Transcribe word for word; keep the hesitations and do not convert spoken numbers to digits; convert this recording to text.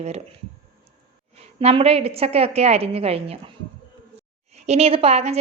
വരും. നമ്മുടെ ഇടിച്ചക്കയൊക്കെ അരിഞ്ഞു കഴിഞ്ഞു. ഇനി ഇത് പാകം.